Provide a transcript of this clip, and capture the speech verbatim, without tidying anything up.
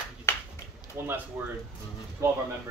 One last word to all of our members.